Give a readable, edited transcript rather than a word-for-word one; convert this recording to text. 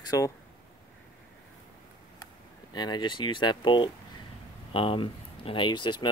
Axle, and I just use that bolt, and I use this metal.